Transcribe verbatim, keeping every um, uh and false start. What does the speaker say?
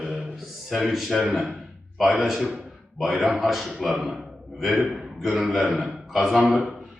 Sevinçlerini paylaşıp bayram harçlıklarını verip gönüllerini kazandık.